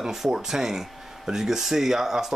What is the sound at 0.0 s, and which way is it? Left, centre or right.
Speech, centre.